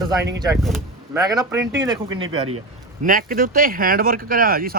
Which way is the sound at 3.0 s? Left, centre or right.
Right.